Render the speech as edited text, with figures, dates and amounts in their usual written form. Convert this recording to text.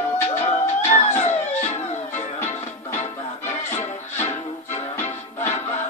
Bisexual girl, bye bye bisexual girl, bye bye.